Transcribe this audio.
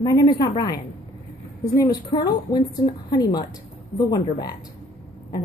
My name is not Brian. His name is Colonel Winston Honeymutt, the Wonder Bat. And